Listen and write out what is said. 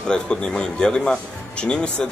Prethodnim mojim djelima, čini mi se.